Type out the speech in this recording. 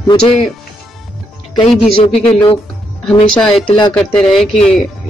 मुझे कई बीजेपी के लोग हमेशा इतला करते रहे कि।